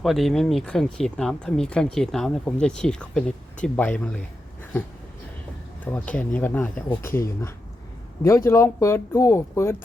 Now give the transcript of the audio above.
พอดีไม่มีเครื่องฉีดน้ำถ้ามีเครื่องฉีดน้ำเนี่ยผมจะฉีดเข้าไปในที่ใบมันเลย แต่ว่าแค่นี้ก็น่าจะโอเคอยู่นะ เดี๋ยวจะลองเปิดดูเปิด